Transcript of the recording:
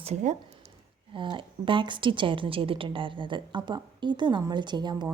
Back സ്റ്റിച്ചായിരുന്നു ചെയ്തിട്ടുണ്ടായിരുന്നത്. അപ്പം ഇത് നമ്മൾ ചെയ്യാൻ പോകുന്നത്.